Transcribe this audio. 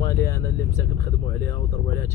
مالي أنا اللي مساكن خدموا عليها وضربوا عليها.